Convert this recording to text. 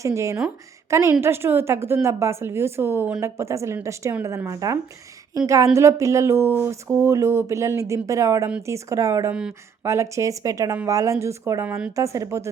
చేయను. కానీ ఇంట్రెస్ట్ తగ్గుతుంది అబ్బా, అసలు వ్యూస్ ఉండకపోతే అసలు ఇంట్రెస్టే ఉండదన్నమాట. ఇంకా అందులో పిల్లలు, స్కూలు, పిల్లల్ని దింపి రావడం, తీసుకురావడం, వాళ్ళకి చేసి పెట్టడం, వాళ్ళని చూసుకోవడం అంతా సరిపోతుంది.